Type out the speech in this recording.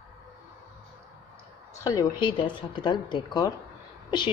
تخليو وحيدات هكذا للديكور باش.